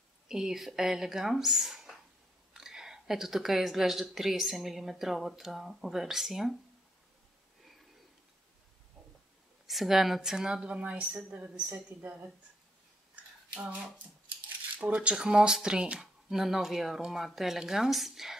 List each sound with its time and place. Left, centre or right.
0.3 s speech: centre
9.7 s a woman's voice: centre; by 12.3 s right
13.1 s a sound: right
14.8 s a woman's voice: centre